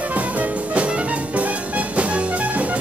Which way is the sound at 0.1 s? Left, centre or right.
Right.